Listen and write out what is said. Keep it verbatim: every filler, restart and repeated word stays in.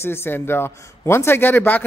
And uh, once I get it back.